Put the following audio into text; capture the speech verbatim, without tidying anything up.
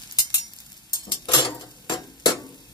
(no speech)